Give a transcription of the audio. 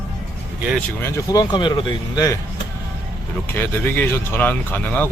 이게 지금 현재 후방 카메라로 되어 있는데 이렇게 내비게이션 전환 가능하고.